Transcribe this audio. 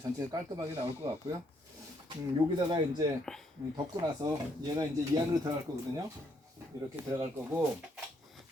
전체 깔끔하게 나올 것 같고요. 여기다가 이제 덮고 나서 얘가 이제 이 안으로 들어갈 거거든요. 이렇게 들어갈 거고.